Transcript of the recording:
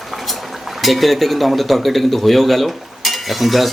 দেখতে দেখতে কিন্তু আমাদের তরকারিটা কিন্তু হয়েও গেল। এখন জাস্ট।